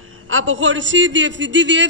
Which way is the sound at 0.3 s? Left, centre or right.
Right.